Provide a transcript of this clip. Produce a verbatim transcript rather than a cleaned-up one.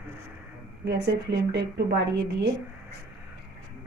গ্যাসের ফ্লেমটা একটু বাড়িয়ে দিয়ে।